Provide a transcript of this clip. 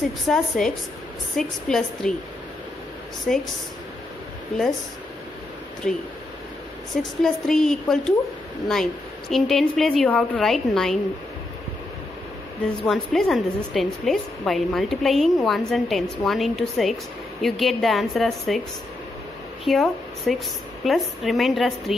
6 are 6, 6 plus 3, 6 plus 3, 6 plus 3 equal to 9. In tens place you have to write 9. This is ones place and this is tens place. While multiplying ones and tens, 1 into 6, you get the answer as 6. Here 6 plus remainder as 3.